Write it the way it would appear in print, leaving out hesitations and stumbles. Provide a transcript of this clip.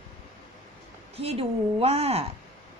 ที่ดูว่า